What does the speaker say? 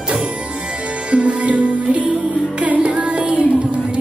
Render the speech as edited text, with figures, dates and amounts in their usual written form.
मरोड़ी कलाई।